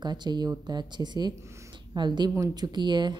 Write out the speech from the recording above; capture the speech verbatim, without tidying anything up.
चाहिए होता है अच्छे से। हल्दी भून चुकी है।